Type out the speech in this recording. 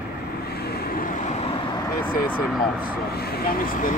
E si è mosso. Abbiamo messo del